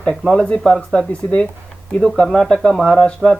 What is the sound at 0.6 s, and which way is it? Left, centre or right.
Speech, centre.